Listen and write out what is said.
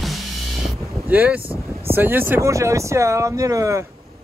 Yes, ça y est, c'est bon, j'ai réussi à ramener le.